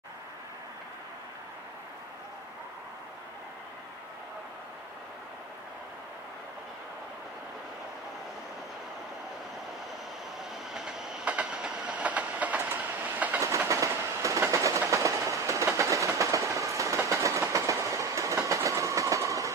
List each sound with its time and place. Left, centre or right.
10.7 s train: centre; by 13.4 s right
13.7 s train: right